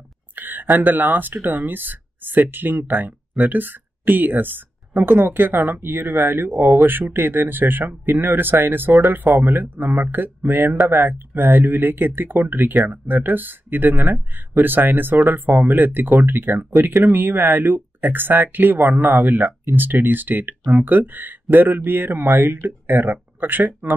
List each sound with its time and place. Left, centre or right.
0.4 s speech: right